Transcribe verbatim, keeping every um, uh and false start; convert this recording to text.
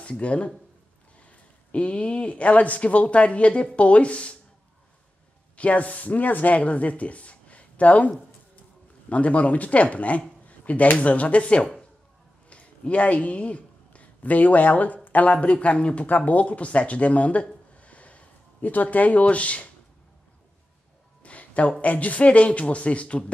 Cigana. E ela disse que voltaria depois que as minhas regras descessem. Então, não demorou muito tempo, né? Porque dez anos já desceu. E aí veio ela, ela abriu o caminho pro caboclo, pro Sete Demanda, e tô até aí hoje. Então, é diferente você estudar.